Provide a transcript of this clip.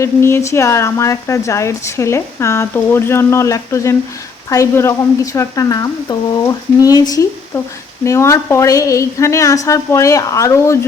নিয়েছি, আর আমার একটা জায়ের ছেলে, তো ওর জন্য ল্যাক্টোজেন 5 এরকম কিছু একটা নাম, তো নিয়েছি। তো নেওয়ার পরে এইখানে আসার পরে আরও